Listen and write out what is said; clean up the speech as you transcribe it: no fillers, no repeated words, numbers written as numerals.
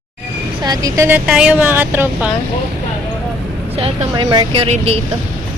So, dito na tayo, mga katropa. So, ito may Mercury dito.